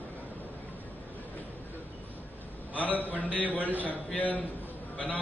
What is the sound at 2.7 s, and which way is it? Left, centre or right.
A man's voice, left.